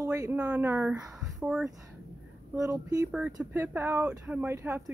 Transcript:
Waiting on our fourth little peeper to pip out. I might have to